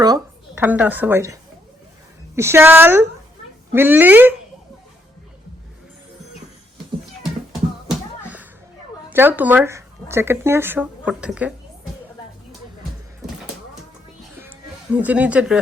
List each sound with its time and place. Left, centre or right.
0.0 s speech: centre
7.9 s a sound: centre
9.0 s speech: centre
14.9 s speech: centre